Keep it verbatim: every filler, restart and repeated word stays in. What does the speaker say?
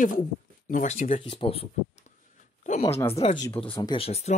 W, no właśnie w jaki sposób? To można zdradzić, bo to są pierwsze strony.